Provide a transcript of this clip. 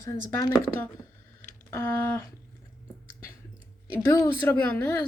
Ten dzbanek to był zrobiony.